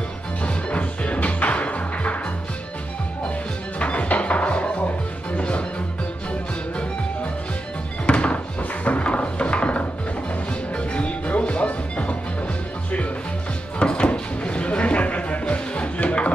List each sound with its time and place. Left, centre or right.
0.4 s music: left
3.8 s music: left
8.1 s music: left
13.7 s a sound: left